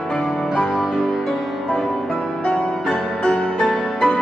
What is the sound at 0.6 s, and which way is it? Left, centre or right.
Music, centre.